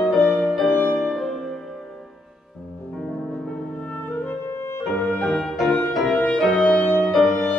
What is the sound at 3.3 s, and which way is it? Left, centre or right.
Music, centre.